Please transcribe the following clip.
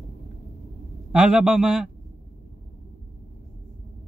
Alabama.